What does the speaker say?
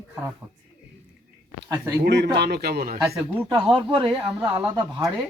খারাপ হচ্ছে। আচ্ছা, এই গুড়টার মানও কেমন আছে? আচ্ছা, গুড়টা হওয়ার পরে আমরা আলাদা ভাঁড়ে।